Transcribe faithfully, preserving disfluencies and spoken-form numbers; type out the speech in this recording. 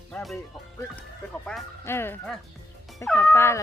มาไปขอเอ้ยไปขอป้า เออ มา ไปขอป้า.